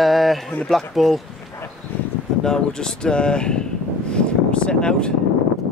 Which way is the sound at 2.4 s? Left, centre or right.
Centre.